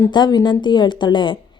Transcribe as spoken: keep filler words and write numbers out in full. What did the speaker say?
ಅಂತ ವಿನಂತಿ ಹೇಳ್ತಾಳೆ.